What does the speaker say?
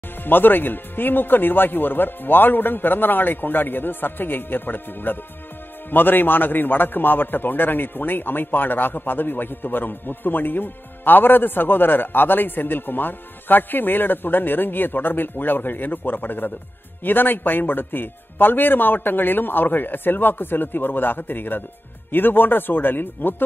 மதுரையில் திமுக நிர்வாகி ஒருவர் வாளுடன் பிறந்த நாளை கொண்டாடியது சர்ச்சையை ஏற்படுத்தியுள்ளது. மதுரை மாநகரின் வடக்கு மாவட்ட தொண்டரணி துணை அமைப்பாளராக பதவி வகித்து வரும் முத்துமணியும் அவரது சகோதரர் அதலை செந்தில்குமார் கட்சி மேலிடத்துடன் நெருங்கிய தொடர்பில் உள்ளவர்கள் என்று கூறப்படுகிறது. இதனை பயன்படுத்தி பல்வேறு மாவட்டங்களிலும் அவர்கள் செல்வாக்கு செலுத்தி வருவதாக தெரிகிறது. இதுபோன்ற சூழலில் முத்து